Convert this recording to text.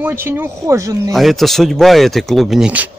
Очень ухоженные. А это судьба этой клубники.